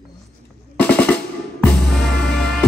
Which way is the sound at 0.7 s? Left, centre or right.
Centre.